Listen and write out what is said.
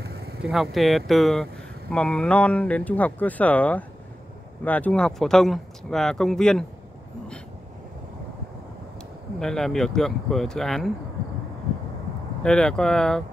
Trường học thì từ mầm non đến trung học cơ sở và trung học phổ thông và công viên. Đây là biểu tượng của dự án. Đây là có.